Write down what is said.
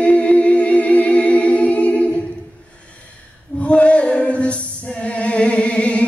We're the same.